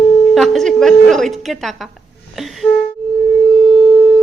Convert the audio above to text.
আশীর্বাদ করে ওইদিকে তাকা।